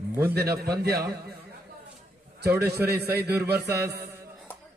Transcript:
ಮುಂದಿನ ಪಂದ್ಯ ಚೌಡೇಶ್ವರಿ ಸೈದೂರ್ ವರ್ಸಸ್.